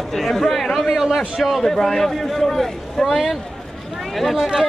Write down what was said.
And Brian, over your left shoulder, Brian. Brian. One left.